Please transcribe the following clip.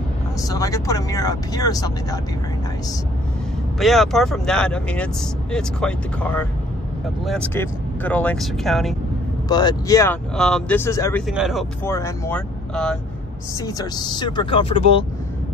So if I could put a mirror up here or something, that would be very nice. But yeah, apart from that, I mean, it's quite the car. Got the landscape, good old Lancaster County. But yeah, this is everything I'd hoped for and more. Seats are super comfortable.